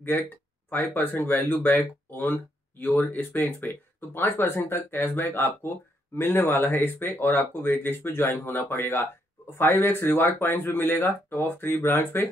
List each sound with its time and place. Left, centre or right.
0.7 s speech: left